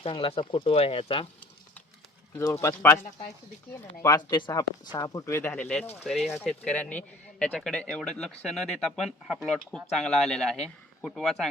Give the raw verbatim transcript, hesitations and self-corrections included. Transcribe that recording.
चांगला असा फुटवा आहे ह्याचा. जवळपास पाच पाच ते सहा सहा फुटवे झालेले आहेत. तरी ह्या शेतकऱ्यांनी याच्याकडे एवढं लक्ष न देता पण हा प्लॉट खूप चांगला आलेला आहे. फुटवा चांगला.